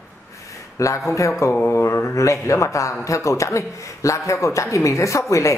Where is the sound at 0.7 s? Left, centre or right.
Left.